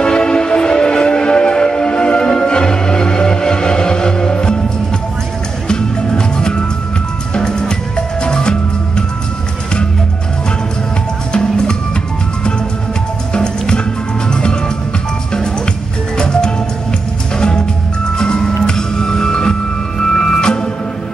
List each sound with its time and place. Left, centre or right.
0.0 s music: left
5.7 s music: left
7.3 s drum: left
8.2 s music: left
11.3 s music: left
13.3 s music: left